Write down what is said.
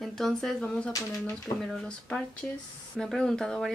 Entonces vamos a ponernos primero los parches. Me han preguntado varias